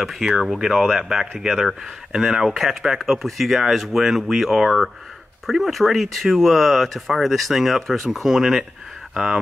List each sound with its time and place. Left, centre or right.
0.2 s speech: right
0.6 s speech: centre